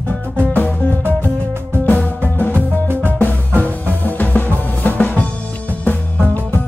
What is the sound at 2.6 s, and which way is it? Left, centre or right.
Music, right.